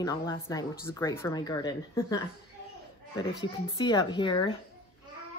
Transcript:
All last night, which is great for my garden. But if you can see out here,